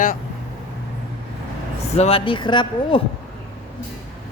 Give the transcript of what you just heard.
สวัสดีครับ โอ้